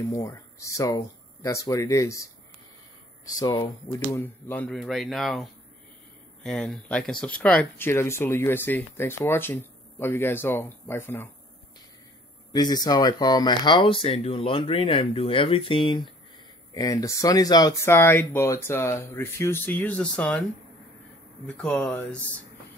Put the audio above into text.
Anymore. So that's what it is. So we're doing laundry right now. And like and subscribe. JW Solar USA. Thanks for watching. Love you guys all. Bye for now. This is how I power my house and doing laundry. I'm doing everything. And the sun is outside, but refuse to use the sun because